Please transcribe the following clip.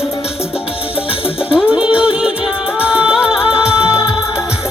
উড়ি উড়ি।